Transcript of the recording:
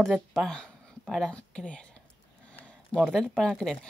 Morder para creer. Morder para creer.